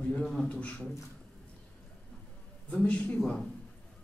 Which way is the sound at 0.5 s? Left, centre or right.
Centre.